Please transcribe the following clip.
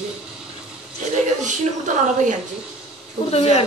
Evet arkadaşlar, şimdi buradan araba gelecek. Çok Burada bir güzel.